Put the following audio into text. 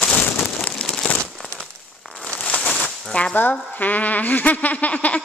Double.